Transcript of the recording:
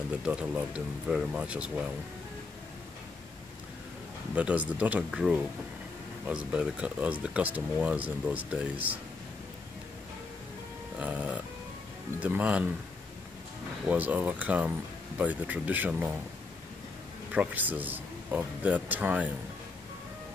And the daughter loved him very much as well. But as the daughter grew, as the custom was in those days, the man was overcome by the traditional practices of their time.